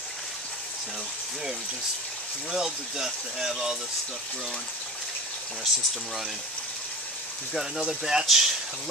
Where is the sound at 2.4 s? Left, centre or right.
Centre.